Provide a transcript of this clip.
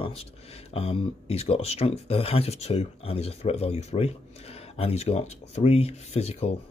He's got a strength, height of 2, and he's a threat value 3. And he's got 3 physical.